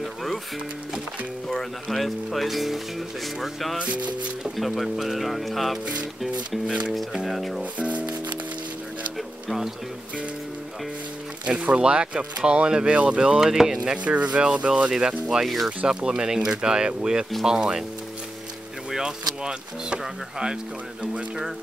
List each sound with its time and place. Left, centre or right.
0.0 s music: centre
1.5 s speech: centre
3.7 s speech: right
4.6 s speech: centre
7.2 s speech: centre
7.7 s speech: right
11.6 s speech: right
13.4 s speech: centre
14.0 s speech: right
15.4 s speech: centre
15.9 s speech: centre
18.9 s speech: centre